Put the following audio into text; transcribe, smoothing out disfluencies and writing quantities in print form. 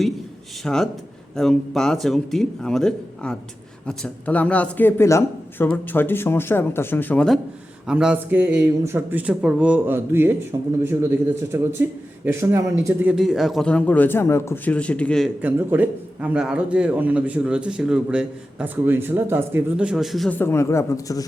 2, 7 এবং 5 এবং 3 আমাদের 8। আচ্ছা, তাহলে আমরা আজকে পেলাম সর্বমোট 6টি সমস্যা এবং তার সঙ্গে সমাধান। আমরা আজকে এই 59 পৃষ্ঠা পর্ব 2-এ সম্পূর্ণ বিষয়গুলো দেখে দেওয়ার চেষ্টা করছি। এর সঙ্গে আমরা নিচের দিকে একটি কথার অঙ্ক রয়েছে, আমরা খুব শীঘ্রই সেটিকে কেন্দ্র করে আমরা আরও যে অন্যান্য বিষয়গুলো রয়েছে সেগুলোর উপরে কাজ করবো ইনশাল্লাহ। তো আজকে এই পর্যন্ত সবাই সুস্বাস্থ্য কামনা করে আপনাদের ছোটো।